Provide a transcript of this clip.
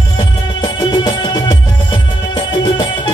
(no speech)